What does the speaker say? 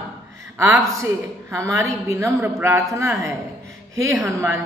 आपसे हमारी विनम्र प्रार्थना है, हे हनुमान।